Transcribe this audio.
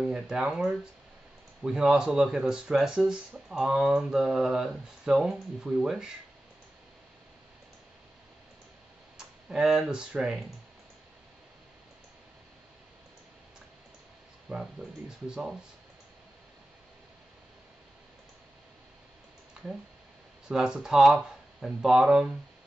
It downwards. We can also look at the stresses on the film if we wish, and the strain. Let's grab these results. Okay, so that's the top and bottom.